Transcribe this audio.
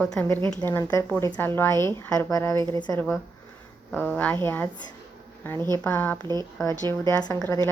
कोथिंबीर घेतल्यानंतर पुढे चाललो आहे. हरभरा वगैरे सर्व आहे आज. आणि हे पहा आपले जे उद्या संक्रांतीला.